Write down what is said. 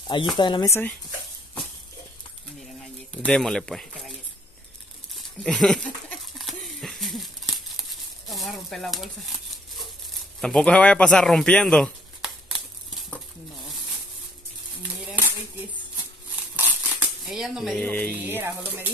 Allí está en la mesa, ¿eh? Miren allí. Démosle, pues. Vamos a romper la bolsa. Tampoco se vaya a pasar rompiendo. No. Miren, Ricky. Ella no me dijo que era, solo me dijo.